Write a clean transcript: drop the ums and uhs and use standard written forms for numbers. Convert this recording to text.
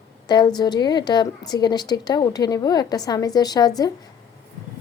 তেল জড়িয়ে এটা চিকেন স্টিকটা উঠিয়ে নেব একটা চামচের সাহায্যে।